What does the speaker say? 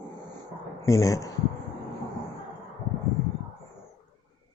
นี่นะฮะ